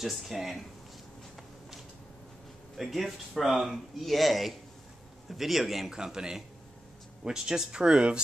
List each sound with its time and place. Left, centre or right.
0.0 s speech: centre
2.8 s speech: centre
5.9 s speech: centre